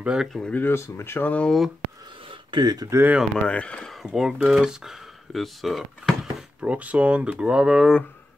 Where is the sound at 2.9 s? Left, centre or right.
Right.